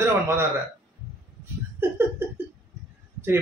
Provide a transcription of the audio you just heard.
கதிரவன் வாதாடுறார். சரி.